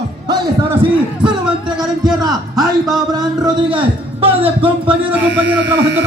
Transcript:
Ahí está, ahora sí, se lo va a entregar en tierra. Ahí va Abraham Rodríguez. Va de compañero, compañero, trabajando.